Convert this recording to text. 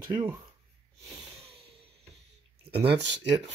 2. And that's it